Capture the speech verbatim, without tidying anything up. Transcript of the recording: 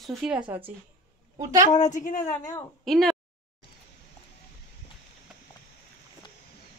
सुतिरहेछ अझै। उता पर चाहिँ किन जाने हौ? हिँड्न।